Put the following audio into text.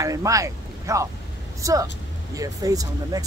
卖股票，这也非常的 make。